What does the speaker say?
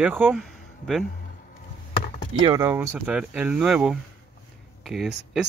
Viejo, ¿ven? Y ahora vamos a traer el nuevo, que es este.